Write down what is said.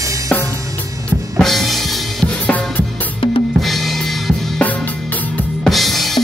(no speech)